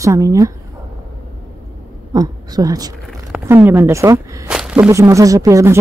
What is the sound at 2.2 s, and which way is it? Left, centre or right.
Speech, centre.